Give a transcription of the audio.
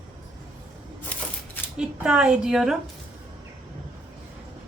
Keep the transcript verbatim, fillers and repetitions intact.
İddia ediyorum.